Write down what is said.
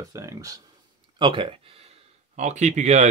Things. Okay, I'll keep you guys.